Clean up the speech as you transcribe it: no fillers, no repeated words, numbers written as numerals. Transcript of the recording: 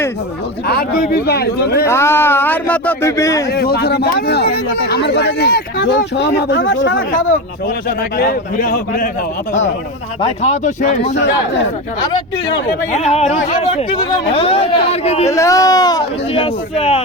আর দুই পিস ভাই। আর মাত্র দুই পিস। আমার কথা কি জল ছ মা বলছে, জল খাবে। সমস্যা থাকলে ঘুরে খাও, ঘুরে খাও, আধা ঘন্টা। ভাই, খাওয়া তো শেষ। আরো একটি খাবো। হ্যাঁ, রুচি আছে। 4 কেজি। হ্যালো। রুচি আছে।